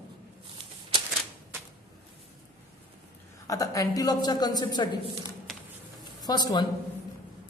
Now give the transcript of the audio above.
आता अँटीलॉगच्या कन्सेप्टसाठी first one.